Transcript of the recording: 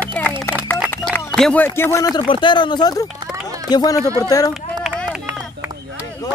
¿Quién fue nuestro portero nosotros? ¿Quién fue nuestro portero?